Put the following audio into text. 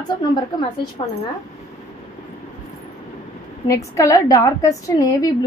WhatsApp நம்பருக்கு message பண்ணுங்கள். Next colour darkest navy blue.